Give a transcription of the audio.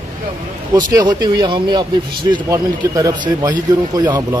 उसके होते हुए हमने अपनी फिशरीज डिपार्टमेंट की तरफ से माहीगिरों को यहाँ बुलाया।